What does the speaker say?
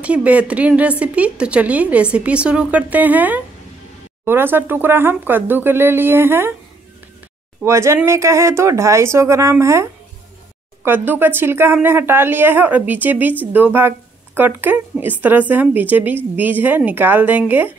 ही बेहतरीन रेसिपी। तो चलिए रेसिपी शुरू करते हैं। थोड़ा सा टुकड़ा हम कद्दू के ले लिए हैं। वजन में कहे तो 250 ग्राम है। कद्दू का छिलका हमने हटा लिया है और बीचे बीच दो भाग कट के इस तरह से हम बीचे बीच बीज है निकाल देंगे।